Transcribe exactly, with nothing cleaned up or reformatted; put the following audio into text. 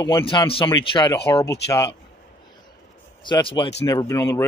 One time somebody tried a horrible chop. So that's why it's never been on the road.